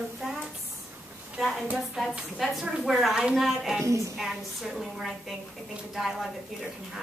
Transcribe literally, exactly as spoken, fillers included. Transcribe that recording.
That's that. I guess that's that's sort of where I'm at, and and certainly where I think I think the dialogue that theater can have.